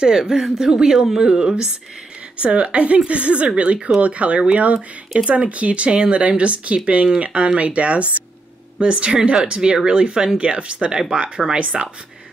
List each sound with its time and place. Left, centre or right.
0.0 s speech: centre
2.4 s speech: right